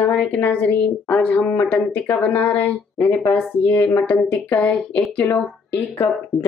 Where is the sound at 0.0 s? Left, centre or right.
Centre.